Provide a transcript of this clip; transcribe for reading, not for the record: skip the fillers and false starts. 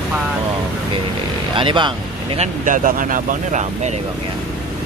Oke. Nah, ini Bang, ini kan dagangan abang ini rame nih Bang ya.